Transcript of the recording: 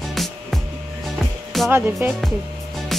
Baka defective.